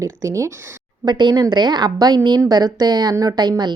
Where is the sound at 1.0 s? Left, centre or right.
Right.